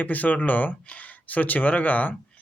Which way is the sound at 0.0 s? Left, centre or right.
Left.